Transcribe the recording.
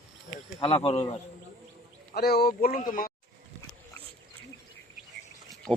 খেলা করো এবার। আরে ও বললুম তো।